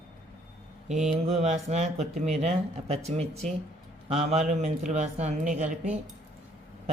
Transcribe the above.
ఈ ఇంగు వాసన, కొత్తిమీర, పచ్చిమిర్చి, ఆవాలు, మెంతులు వాసన అన్నీ కలిపి.